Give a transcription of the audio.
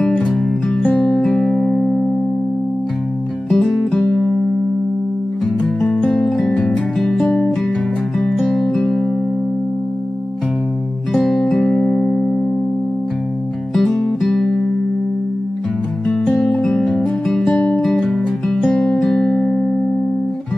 (no speech)